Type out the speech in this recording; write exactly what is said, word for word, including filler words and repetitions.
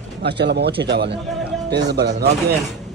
माशाअल्लाह बहुत अच्छे चावल हैं, टेस्ट ज़बरदस्त। नवाब किवें?